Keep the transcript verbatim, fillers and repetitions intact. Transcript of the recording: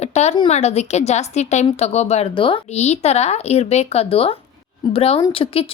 Turn ಮಾಡೋದಕ್ಕೆ ಜಾಸ್ತಿ time ತಗೋಬಾರ್ದು. ಈ ಥರ ಇರಬೇಕದು, ಬ್ರೌನ್ ಚುಕ್ಕಿ.